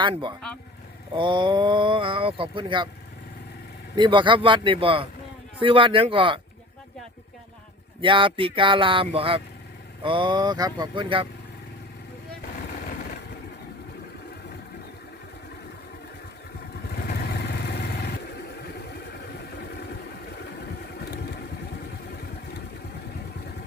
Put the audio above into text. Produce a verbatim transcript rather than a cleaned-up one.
านบ่ อ๋อเอาขอบคุณครับ นี่บ่ครับวัดนี่บ่ ซื้อวัดหยังก่อ วัดยาติการามค่ะ ยาติการามบ่ครับ อ๋อครับขอบคุณครับ